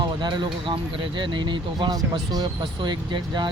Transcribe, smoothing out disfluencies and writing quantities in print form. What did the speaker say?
વધારે લોકો કામ કરે છે. નહીં નહીં તો પણ 200 201 જણા.